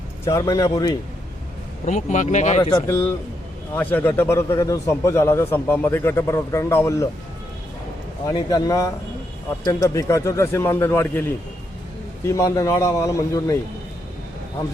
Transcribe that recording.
4 महिन्यापूर्वी प्रमुख मागण्या काय आहेत ते सांगा. महाराष्ट्रातील आशा गटप्रवर्तकांचा जो संप झाला, त्या संपामध्ये गटप्रवर्तकांना डावललं आणि त्यांना अत्यंत भिकाचोट अशी मानधनवाढ केली. ती मानधनवाढ आम्हाला मंजूर नाही. आमची.